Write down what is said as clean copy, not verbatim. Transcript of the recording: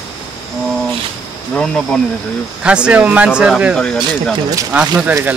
डराउनु नपर्ने रहेछ यो। खासै अब मान्छेहरूको तरिकाले आफ्नो तरिकाले।